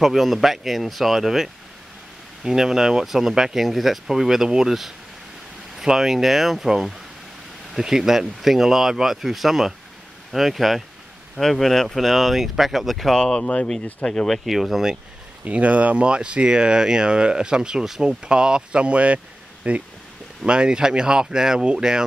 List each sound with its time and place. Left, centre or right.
0.0 s speech: centre
13.1 s speech: centre
14.4 s speech: centre
15.4 s speech: right